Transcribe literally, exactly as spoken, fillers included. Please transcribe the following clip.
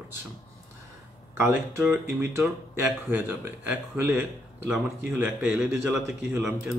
Collector emitter এক হয়ে যাবে। এক হলে তাহলে আমার কি হলো, একটা এলইডি জ্বালাতে কি হলো, আমি।